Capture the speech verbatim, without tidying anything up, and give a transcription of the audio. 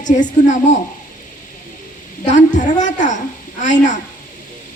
చేసుకున్నామో దాని తర్వాత ఆయన.